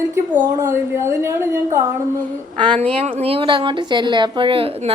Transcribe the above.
എനിക്ക് പോണം, അതിനാണ് ഞാൻ കാണുന്നത്. ആ, നീ കൂടെ അങ്ങോട്ട് ചെല്ല്. അപ്പോൾ.